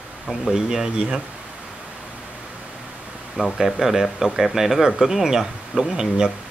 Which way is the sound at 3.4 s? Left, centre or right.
Right.